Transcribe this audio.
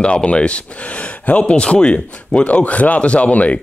Abonnees. Help ons groeien. Word ook gratis abonnee.